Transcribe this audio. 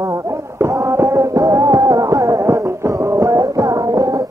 (no speech)